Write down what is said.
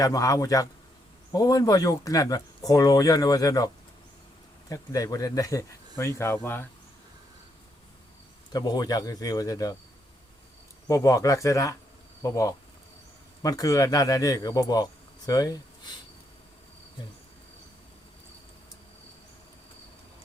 ารย์มหาหมู่จัก โอ้มันบ่อยู่นั่นว่าโคโลย้อนว่าซั่นดอก จักได้บ่ได้ได้บ่มีข่าวมา แต่บ่ฮู้จักซื่อๆว่าซั่นดอก บ่บอกลักษณะบ่บอก มันคืออันนั้นอันนี้ก็บ่บอกเสย